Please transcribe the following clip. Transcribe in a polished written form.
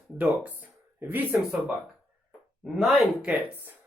Dogs. 8 собак. Nine cats.